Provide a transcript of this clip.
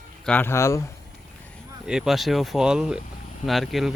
কাঁঠাল, এ পাশেও ফল, নারকেল।